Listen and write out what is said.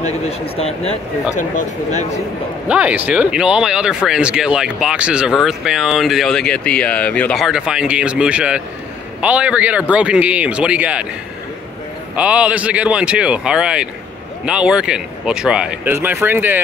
Megavisions.net. They're $10 for a magazine. But nice, dude. You know, all my other friends get like boxes of Earthbound. You know, they get the you know, the hard to find games, Musha. All I ever get are broken games. What do you got? Oh, this is a good one too. All right. Not working. We'll try. This is my friend Dale.